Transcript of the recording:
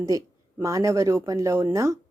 మానవ రూపంలో ఉన్న.